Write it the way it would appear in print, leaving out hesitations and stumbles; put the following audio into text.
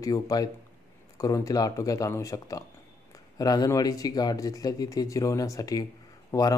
उपाय करून तिला आटोक्यात आणू शकता. रांजणवाडीची गाठ जिथल्या तिथे जिरवण्यासाठी.